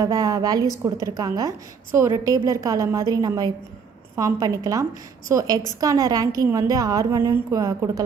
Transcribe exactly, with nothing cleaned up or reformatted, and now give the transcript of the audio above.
வே values கொடுத்துருக்காங்க. So ஒரு டேபிளர் காலம் மாதிரி நம்ம ஃபார்ம் பண்ணிக்கலாம். ஸோ எக்ஸ்க்கான ரேங்கிங் வந்து ஆர் ஒன்னு கொடுக்கலாம்.